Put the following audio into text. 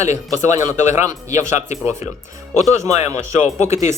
Посилання на телеграм є в шапці профілю. Отож, маємо, що поки ти